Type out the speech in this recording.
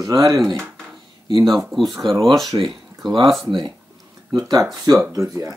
Жареный и на вкус хороший, классный. Ну так, все, друзья.